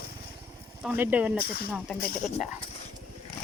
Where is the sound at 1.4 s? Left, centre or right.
Left.